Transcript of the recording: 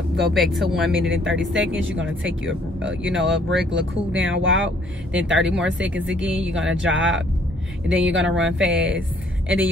Go back to 1 minute and 30 seconds. You're gonna take your, you know, a regular cool down walk. Then 30 more seconds again, you're gonna jog, and then you're gonna run fast, and then